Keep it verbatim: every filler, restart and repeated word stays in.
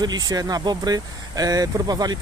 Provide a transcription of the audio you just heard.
Się na bobry, e, próbowali.